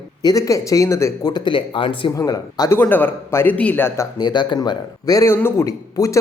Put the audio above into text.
ഇതൊക്കെ ചെയ്യുന്നത് കൂട്ടത്തിലെ ആൺസിംഹങ്ങളാണ്. അതുകൊണ്ടവർ പരിധിയില്ലാത്ത നേതാക്കന്മാരാണ്. വേറെ ഒന്നുകൂടി, പൂച്ച.